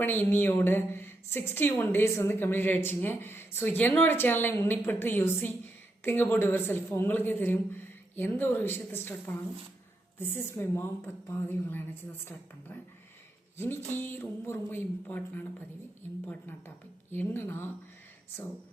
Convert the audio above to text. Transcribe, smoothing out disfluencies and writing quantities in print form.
பண்ணி இன்னியோட 61 டேஸ் வந்து complete ஆகிடுச்சிங்க. So என்னோடய சேனலை உன்னை பற்றி யோசி, think about your self. உங்களுக்கே தெரியும், எந்த ஒரு விஷயத்தை ஸ்டார்ட் பண்ணாலும் this is my mom Padmavathi, உங்களை நினச்சி தான் ஸ்டார்ட் பண்ணுறேன். இன்னைக்கு ரொம்ப ரொம்ப இம்பார்ட்டண்டான பதிவு, இம்பார்ட்டண்டான டாபிக் என்னென்னா, ஸோ